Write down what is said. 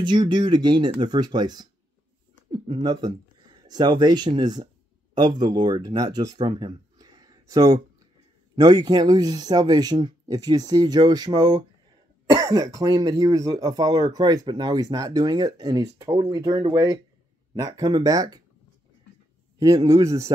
You do to gain it in the first place? Nothing. Salvation is of the Lord, not just from him. So, no, you can't lose your salvation. If you see Joe Schmoe that claimed that he was a follower of Christ, but now he's not doing it, and he's totally turned away, not coming back, he didn't lose his